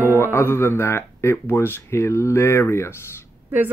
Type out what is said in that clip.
More other than that, it was hilarious. There's